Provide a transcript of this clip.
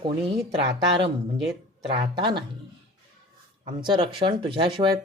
कोणीही त्रातारम म्हणजे त्राता नाही. आमचं रक्षण तुझ्याशिवाय.